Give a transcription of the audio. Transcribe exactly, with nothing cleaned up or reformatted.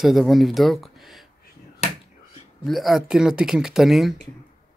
בסדר, בוא נבדוק. לאט, תן לו טיקים קטנים. כן.